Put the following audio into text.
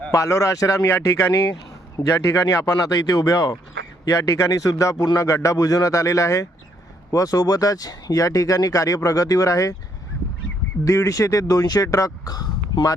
पालोरा आश्रम या ठिकाणी, ज्या ठिकाणी आपण आता इथे उभे आहोत, या ठिकाणी सुद्धा पूर्ण गड्डा बुजवण्यात आलेला आहे व सोबतच या ठिकाणी कार्य प्रगतीवर आहे. 150 ते 200 ट्रक.